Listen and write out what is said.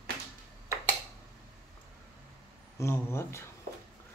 Ну вот.